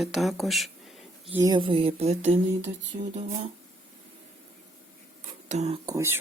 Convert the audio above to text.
Також є виплетений до сюди. Так, ось.